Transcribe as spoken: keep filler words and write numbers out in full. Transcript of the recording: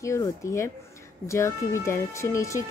की ओर होती है, ज की भी डायरेक्शन नीचे।